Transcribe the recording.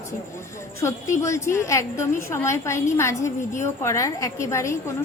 সত্যি বলছি, একদমই সময় পাইনি মাঝে ভিডিও করার, একেবারেই কোনো।